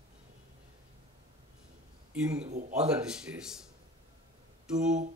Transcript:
in all the districts to